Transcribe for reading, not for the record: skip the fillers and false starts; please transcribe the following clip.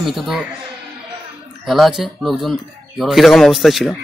মৃতদেহ ফেলা আছে, লোকজন জড়ো। কিরকম অবস্থায় ছিল?